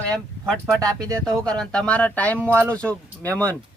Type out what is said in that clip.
એમ ફટફટ આપી દે તો શું કરવાનું? તમારા ટાઈમ હું આલું છું મહેમાન.